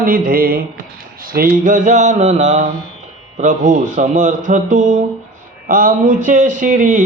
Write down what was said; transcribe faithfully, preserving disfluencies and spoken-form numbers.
निधे Shri Gajanana, प्रभू समर्थ तू आमुचे शिरी.